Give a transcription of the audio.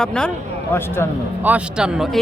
আপনার? 58। 58।